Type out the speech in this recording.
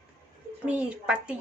มีปฏิ